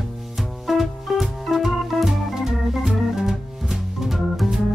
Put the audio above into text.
(no speech)